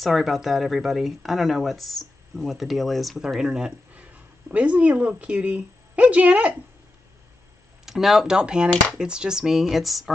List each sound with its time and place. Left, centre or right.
0.0 s speech: centre
4.5 s a woman's voice: right
7.8 s speech: centre